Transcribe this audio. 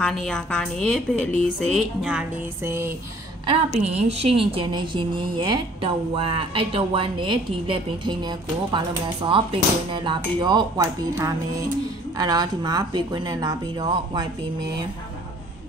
နေရာကနေဘယ်လေးစိတ်ညာလေးစိတ်အဲ့ဒါပြီးရင်ရှင်းရင်ကျန်တဲ့ရင်မြင်းရဲ့တဝက်အဲ့တဝက်နဲ့ဒီလက်ပင်ထိန်တဲ့ကိုဘာလုပ်မလဲဆိုတော့ပေကွင်းနဲ့လာပြီးတော့ white ပေးထားမယ်။အဲ့တော့ဒီမှာပေကွင်းနဲ့လာပြီးတော့ white ပေးမယ်။